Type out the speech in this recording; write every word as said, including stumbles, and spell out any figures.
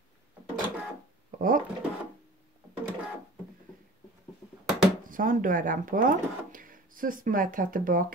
Opp. Sånn, da er den på. Så må jeg ta tilbake.